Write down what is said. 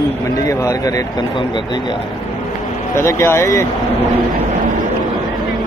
मंडी के बाहर का रेट कंफर्म करते हैं क्या है। चाचा क्या है ये?